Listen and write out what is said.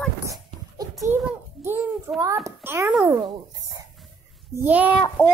It even didn't drop emeralds. Yeah.